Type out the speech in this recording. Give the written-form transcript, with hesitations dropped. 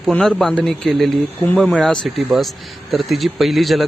पुनर्बांधणी केलेली Kumbh Mela city bus, तर तिची पहिली झलक.